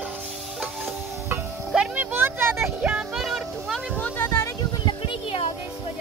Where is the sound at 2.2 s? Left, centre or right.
Right.